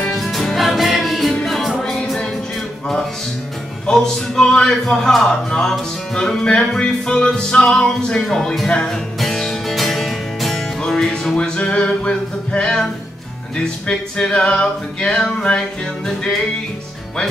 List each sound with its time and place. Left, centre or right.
0.1 s music: centre
1.8 s music: centre
3.8 s a man's voice: centre
8.6 s music: centre
11.3 s music: left